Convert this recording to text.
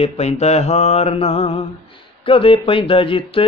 پیندا ہارنا، کدے پیندا جت۔